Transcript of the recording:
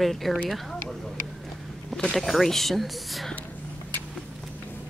Area. All the decorations.